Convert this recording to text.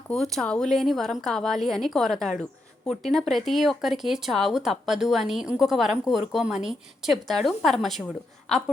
నాకు చావు లేని వరం కావాలి అని కోరతాడు. పుట్టిన ప్రతి ఒక్కరికి చావు తప్పదు అని ఇంకొక వరం కోరుకోమని చెప్తాడు పరమశివుడు. అప్పుడు.